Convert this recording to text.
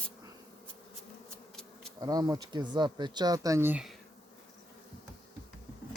Рамочки запечатані.